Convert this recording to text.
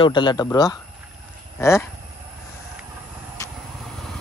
ചവിട്ടല്ലോ bro. ഏ.